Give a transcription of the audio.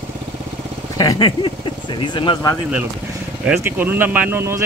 Se dice más fácil de lo que... Es que con una mano no se